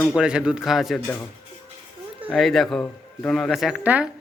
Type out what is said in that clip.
করেছে দুধ খাওয়াচ্ছে, দেখো, এই দেখো ডোনার কাছে একটা।